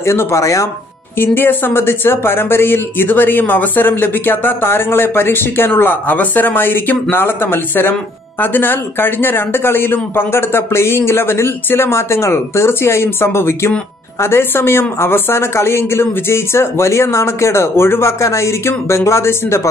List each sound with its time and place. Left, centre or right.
0.0 s speech: left
1.1 s speech: left